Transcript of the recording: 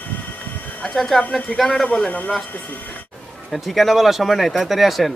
আচ্ছা আচ্ছা, আপনার ঠিকানাটা বলেন, আমরা আসতেছি। হ্যাঁ, ঠিকানা বলার সময় নাই, তাড়াতাড়ি আসেন।